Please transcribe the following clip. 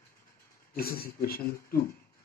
This is equation 2.